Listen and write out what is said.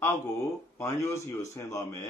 အောက်ကို1ကြိုးဆီကိုဆင်းသွားမယ်။